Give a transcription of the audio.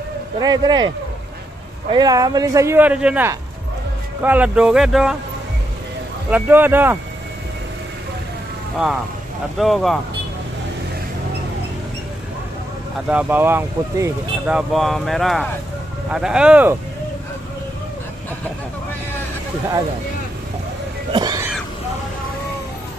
Tere, tere. Ayolah, bali sayua ado jo nak. Ko lado ke ado? Lado ado. Ah, lado ko. Ada bawang putih, ada bawang merah, ada, oh. Ada.